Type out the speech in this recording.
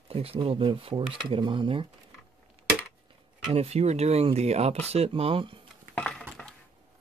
Takes a little bit of force to get them on there. And if you were doing the opposite mount,